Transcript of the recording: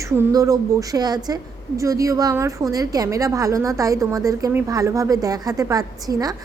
সুন্দর ও বসে আছে। যদিও বা আমার ফোনের ক্যামেরা ভালো না, তাই তোমাদেরকে আমি ভালোভাবে দেখাতে পারছি না।